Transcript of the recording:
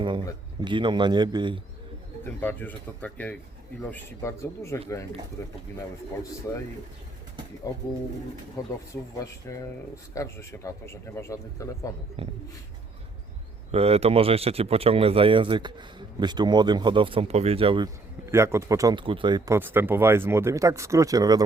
No, giną na niebie. I tym bardziej, że to takie ilości bardzo duże gołębi, które poginęły w Polsce i ogół hodowców właśnie skarży się na to, że nie ma żadnych telefonów. To może jeszcze Cię pociągnę za język, byś tu młodym hodowcom powiedział, jak od początku tutaj postępowałeś z młodymi, tak w skrócie, no wiadomo.